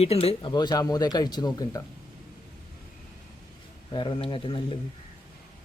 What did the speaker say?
അപ്പോൾ ഷാമോദെ കഴിച്ചു നോക്കണ്ട, വേറെ ഒന്നും നല്ലത്.